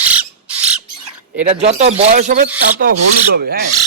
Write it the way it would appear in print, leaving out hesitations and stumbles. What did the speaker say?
এটা যত বয়স হবে তত হলুদ হবে। হ্যাঁ।